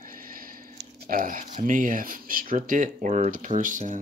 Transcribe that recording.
I may have stripped it, or the person